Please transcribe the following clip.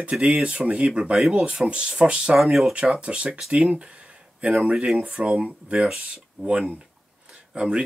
Today is from the Hebrew Bible. It's from 1 Samuel chapter 16, and I'm reading from verse 1. I'm reading.